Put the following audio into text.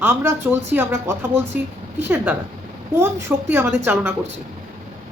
আমরা চলছি, আমরা কথা বলছি কিসের দ্বারা? কোন শক্তি আমাদের চালনা করছে?